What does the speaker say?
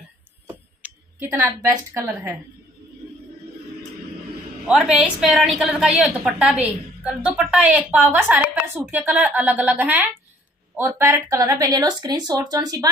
कितना best colour है। और बे इस पे रानी कलर का ये दुपट्टा बे, दुपट्टा एक पाओगा, सारे पे सूट के कलर अलग अलग हैं। और पैरेट कलर है बे, ले लो स्क्रीनशॉट, जोन सी।